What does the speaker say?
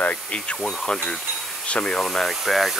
H100 semi-automatic bagger.